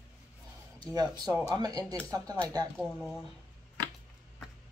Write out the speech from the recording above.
Yep, so I'm going to end it something like that going on.